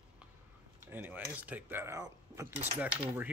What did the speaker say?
Anyways, take that out. Put this back over here.